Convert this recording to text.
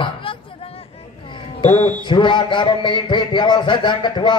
7 angka memimpin di awal set yang kedua.